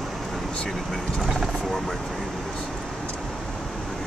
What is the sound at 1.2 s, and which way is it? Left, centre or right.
Speech, centre.